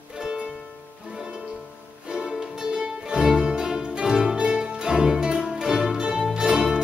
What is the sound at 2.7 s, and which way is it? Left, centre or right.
Music, centre.